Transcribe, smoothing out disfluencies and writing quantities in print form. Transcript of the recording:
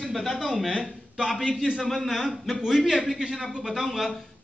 बताता हूं मैं, तो आप एक चीज समझना, मैं कोई भी एप्लीकेशन आपको बताऊंगा।